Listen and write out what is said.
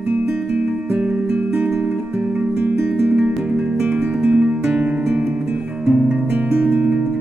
(no speech)